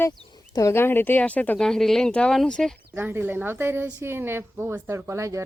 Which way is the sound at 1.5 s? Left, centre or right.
Centre.